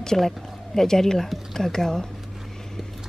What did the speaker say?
Jelek, nggak jadilah, gagal.